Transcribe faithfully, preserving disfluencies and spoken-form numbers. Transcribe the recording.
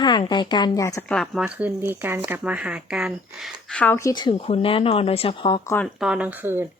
ห่างไกลกันอยากจะกลับมาคืนดีกันกลับมาหากัน เขาคิดถึงคุณแน่นอนโดยเฉพาะก่อนตอนกลางคืน